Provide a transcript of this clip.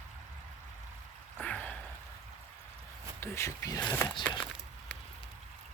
Değişik bir yere benziyor.